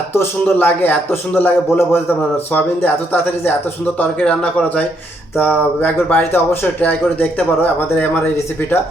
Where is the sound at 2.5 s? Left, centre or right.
Left.